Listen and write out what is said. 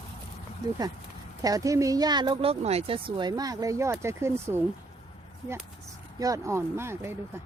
ดูค่ะ แถวที่มีหญ้ารกๆหน่อยจะสวยมากเลยยอดจะขึ้นสูง ยอดอ่อนมากเลยดูค่ะ